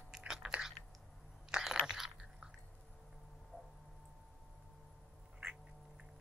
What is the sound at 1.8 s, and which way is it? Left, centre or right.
Biting, centre.